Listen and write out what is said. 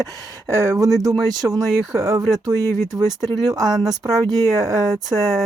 Вони думають, що воно їх врятує від вистрілів, а насправді це.